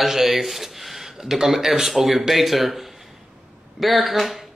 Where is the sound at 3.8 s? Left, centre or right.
Centre.